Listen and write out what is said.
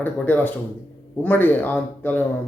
ఒకటే రాష్ట్రం ఉంది. ఉమ్మడి.